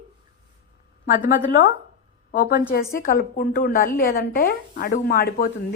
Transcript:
మధ్య మధ్యలో ఓపెన్ చేసి కలుపుకుంటూ ఉండాలి, లేదంటే అడుగు మాడిపోతుంది.